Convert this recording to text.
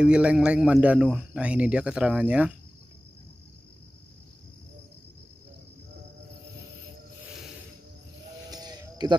Dewi Lengleng Mandanu. Nah, ini dia keterangannya. Kita